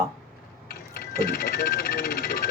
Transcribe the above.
어디?